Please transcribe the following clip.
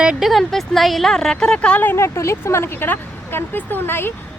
Red కనిపిస్తున్నాయి. ఇలా రకరకాలైన టులిప్స్ మనకి ఇక్కడ కనిపిస్తూ ఉన్నాయి.